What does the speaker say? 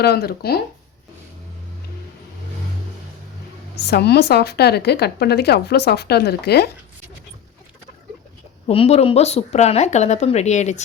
வந்துருக்கும். செம்ம சாஃப்டாக இருக்குது. கட் பண்ணுறதுக்கு அவ்வளோ சாஃப்டாக வந்துருக்கு. ரொம்ப ரொம்ப சூப்பரான கலந்தப்பம் ரெடி ஆகிடுச்சு.